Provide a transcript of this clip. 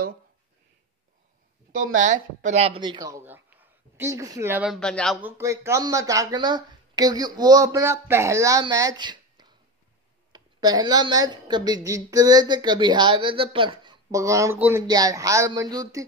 तो मैच बराबरी का होगा। किंग्स 11 पंजाब को कोई कम मत आंकना, क्योंकि वो अपना पहला मैच कभी जीत रहे थे कभी हार रहे थे, पर भगवान को उनकी आज हार मंजूर थी।